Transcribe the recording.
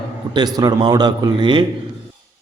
కుట్టేస్తున్నాడు మామిడాకుల్ని.